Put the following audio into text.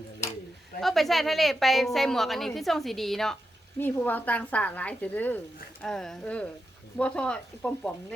เออไปใส่ทะเลไปใส่หมวกอันนี้คือทรงสีดีเนาะ มีผู้เว้าต่างศาสตร์หลายเด้อ เออ เออบ่ทออีปอมปอม.